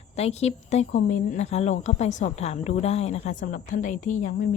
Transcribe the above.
ใต้คลิปใต้คอมเมนต์นะคะลองเข้าไปสอบถามดูได้นะคะสำหรับท่านใดที่ยังไม่มี